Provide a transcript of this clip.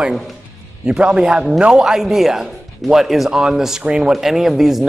You probably have no idea what is on the screen, what any of these